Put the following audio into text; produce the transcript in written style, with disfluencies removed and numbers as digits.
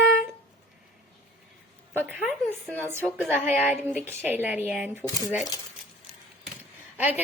Bakar mısınız? Çok güzel, hayalimdeki şeyler yani. Çok güzel.